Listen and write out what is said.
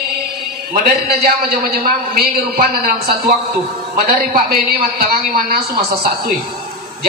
Maderri najama jama-jamang mega rupanna dalam satu waktu. Maderri pabbaine mattangangi mannasu massassa tui.